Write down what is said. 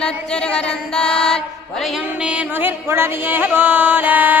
சிறுகருந்தால் பொலியும் நீர் முகிற்குழவியே போல.